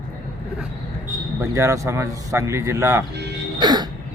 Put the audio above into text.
बंजारा समाज सांगली जिल्हा.